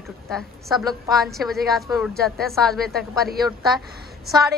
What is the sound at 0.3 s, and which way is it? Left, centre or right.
A woman's voice, centre.